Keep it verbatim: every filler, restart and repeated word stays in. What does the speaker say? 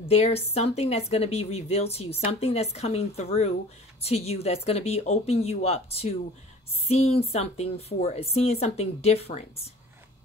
There's something that's gonna be revealed to you, something that's coming through to you that's gonna be opening you up to seeing something for seeing something different.